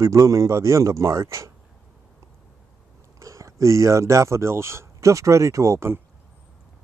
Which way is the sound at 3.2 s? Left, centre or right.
Right.